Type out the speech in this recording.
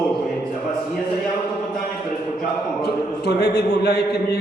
Продовжується. У вас є заява клопотання перед початком розгляду То ви відмовляєте мені.